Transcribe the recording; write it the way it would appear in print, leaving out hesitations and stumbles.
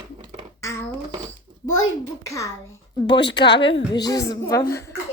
Al. Boş bu kahve. Boş kahve mi veriyorsun bana?